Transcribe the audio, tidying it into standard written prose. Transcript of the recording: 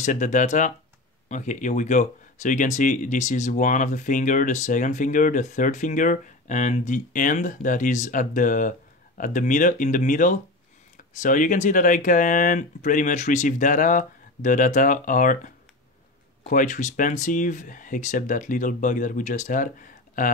Set the data. Okay, here we go. So you can see this is one of the finger, the second finger, the third finger, and the end that is at the middle, in the middle. So you can see that I can pretty much receive data. The data are quite responsive, except that little bug that we just had.